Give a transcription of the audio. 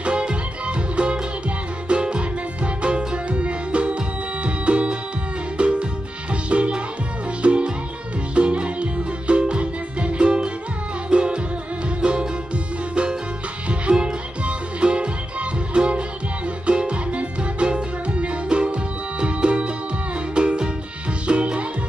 Hareudang, hareudang, panas, panas, panas. Selalu, selalu, selalu, panas dan hareudang. Hareudang, hareudang, hareudang, panas, panas, panas. Selalu.